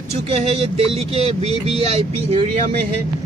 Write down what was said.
चुके हैं, ये दिल्ली के VVIP area में है।